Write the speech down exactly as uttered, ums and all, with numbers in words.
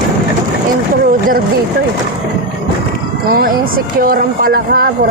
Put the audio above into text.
Intruder dito eh. Mga insecure ang palaka.